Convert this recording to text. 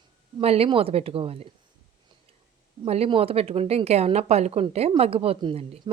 మళ్ళీ మూత పెట్టుకోవాలి. మళ్ళీ మూత పెట్టుకుంటే ఇంకేమన్నా పలుకుంటే మగ్గిపోతుందండి.